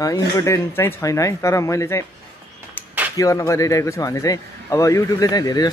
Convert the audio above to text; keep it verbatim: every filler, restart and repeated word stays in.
Important चाहिँ छैन है। तर मैले चाहिँ के गर्न गइरहेको छु भने चाहिँ अब युट्युबले चाहिँ धेरै।